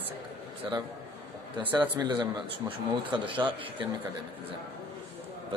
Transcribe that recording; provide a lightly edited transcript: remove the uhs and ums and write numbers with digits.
בסדר? תנסה להצמיד לזה משמעות חדשה שכן מקדמת את זה.